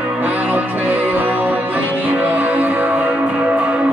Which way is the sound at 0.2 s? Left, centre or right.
Right.